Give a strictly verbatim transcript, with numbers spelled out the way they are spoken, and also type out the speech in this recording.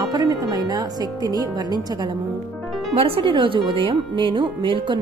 అపరిమితమైన శక్తిని వర్ణించగలము. మరుసటి రోజు ఉదయం నేను మేల్కొన్నాను.